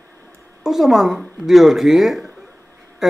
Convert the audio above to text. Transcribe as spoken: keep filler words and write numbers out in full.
O zaman diyor ki